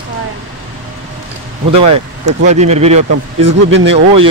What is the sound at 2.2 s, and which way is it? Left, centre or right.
Speech, right.